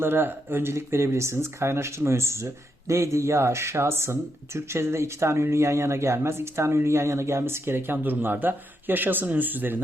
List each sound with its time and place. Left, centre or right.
0.0 s speech: right